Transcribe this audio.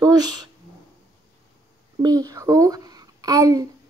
تشبه.